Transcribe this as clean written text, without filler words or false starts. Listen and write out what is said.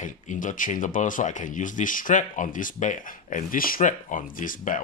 Interchangeable, so I can use this strap on this bag and this strap on this bag.